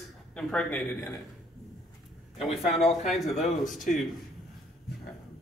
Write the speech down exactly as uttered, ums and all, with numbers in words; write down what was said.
Impregnated in it. And we found all kinds of those too.